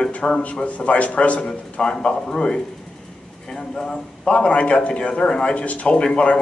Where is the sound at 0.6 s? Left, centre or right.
Left; by 4.0 s centre.